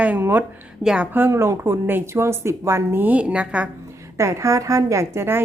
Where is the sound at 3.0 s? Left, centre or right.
Right.